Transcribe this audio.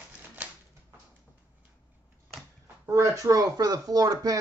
Retro for the Florida Panthers.